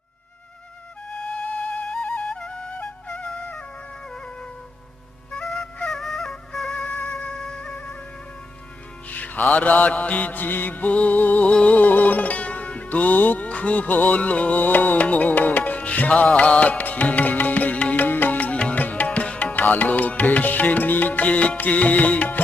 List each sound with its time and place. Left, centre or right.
2.3 s flute: centre
2.7 s music: left
5.9 s music: centre
6.7 s music: left
7.3 s music: centre
9.0 s music: left
11.8 s music: left